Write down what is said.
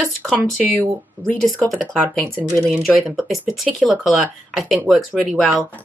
Just come to rediscover the cloud paints and really enjoy them, but this particular colour I think works really well.